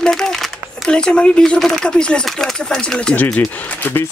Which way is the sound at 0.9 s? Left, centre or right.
Centre.